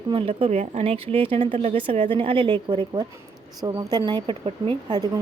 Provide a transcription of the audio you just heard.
म्हणलं करूया. आणि ॲक्च्युली ह्याच्यानंतर लगेच सगळ्याजणी आलेले एकवर एकवर. सो मग त्यांनाही पटपट मी हळदी कुंकू.